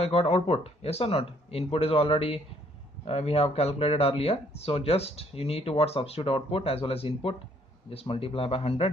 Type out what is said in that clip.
I got output, yes or not? Input is already we have calculated earlier. So just you need to what substitute output as well as input, just multiply by 100.